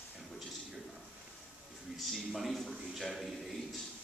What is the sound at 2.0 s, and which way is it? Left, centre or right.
A man's voice, centre.